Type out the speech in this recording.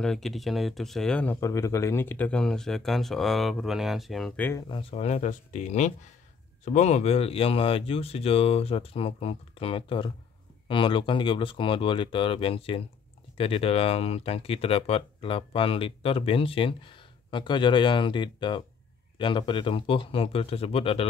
Lagi di channel YouTube saya. Nah, pada video kali ini kita akan menyelesaikan soal perbandingan CMP. Nah, soalnya adalah seperti ini. Sebuah mobil yang melaju sejauh 154 km memerlukan 13,2 liter bensin. Jika di dalam tangki terdapat 8 liter bensin, maka jarak yang dapat ditempuh mobil tersebut adalah.